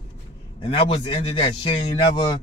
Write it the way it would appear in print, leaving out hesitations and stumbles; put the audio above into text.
And that was the end of that. She ain't never.